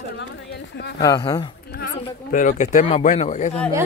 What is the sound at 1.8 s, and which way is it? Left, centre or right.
Speech, left.